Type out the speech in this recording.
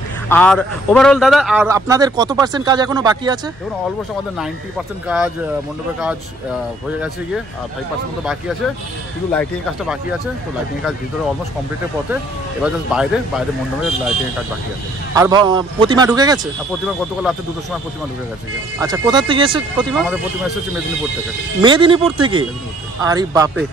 আর overall দাদা, আর আপনাদের কত পার্সেন্ট কাজ এখনো বাকি আছে? দেখুন, অলমোস্ট আমাদের 90% কাজ, মণ্ডপের কাজ হয়ে গেছে গিয়ে, আর 5% মতো বাকি আছে। শুধু লাইটিংয়ের কাজটা বাকি আছে। তো লাইটিংয়ের কাজ ভিতরে অলমোস্ট কমপ্লিটের পথে, এবার জাস্ট বাইরে বাইরে মণ্ডপের লাইটিংয়ের কাজ বাকি আছে। আর প্রতিমা ঢুকে গেছে? আর প্রতিমা গতকাল রাতে 2টোর সময় প্রতিমা ঢুকে গেছে গিয়ে। আচ্ছা, কোথা থেকে এসেছে প্রতিমা? আমাদের প্রতিমা এসেছে মেদিনীপুর থেকে। মেদিনীপুর থেকে? মেদিনীপুর থেকে। আরে বাপরে।